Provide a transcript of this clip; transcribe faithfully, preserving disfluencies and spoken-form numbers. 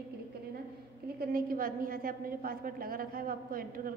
Click कर लेना। Click करने के बाद में यहाँ से आपने जो पासवर्ड लगा रखा है वो आपको एंटर कर।